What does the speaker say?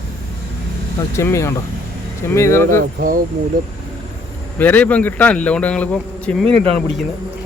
ചെമ്മീൻ കണ്ടോ? ചെമ്മീൻ ഇതിനകത്ത് അഭാവം മൂലം വേറെ ഇപ്പം കിട്ടാനില്ല. അതുകൊണ്ട് ഞങ്ങളിപ്പം ചെമ്മീനിട്ടാണ് പിടിക്കുന്നത്.